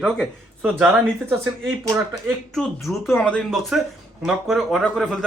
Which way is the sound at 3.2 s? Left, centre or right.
Centre.